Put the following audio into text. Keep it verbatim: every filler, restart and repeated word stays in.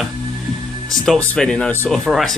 Stop spending those sort of prices.